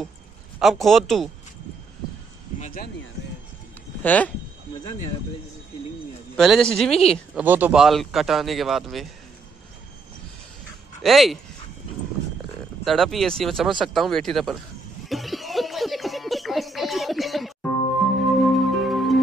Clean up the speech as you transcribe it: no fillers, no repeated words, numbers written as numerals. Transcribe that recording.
अब खोद तू। मजा नहीं आ रहा है। हैं? मजा नहीं आ रहा, पहले जैसी फीलिंग नहीं आ रही। पहले जैसी जिमी की वो तो बाल कटाने के बाद में। ए तड़प ही ऐसी, मैं समझ सकता हूँ, बैठी रह पर।